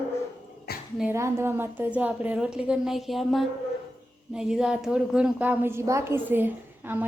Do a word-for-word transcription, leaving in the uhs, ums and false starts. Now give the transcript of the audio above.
ને રાંધવામાં તો જો આપણે રોટલી કરી નાખી આમાં, ને હજી આ થોડું ઘણું કામ હજી બાકી છે આમાં.